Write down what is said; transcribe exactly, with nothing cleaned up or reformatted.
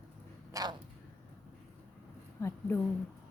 วัดดู